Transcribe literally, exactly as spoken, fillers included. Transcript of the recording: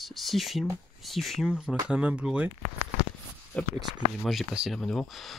Six films, six films, on a quand même un Blu-ray. Hop, excusez-moi, j'ai passé la main devant.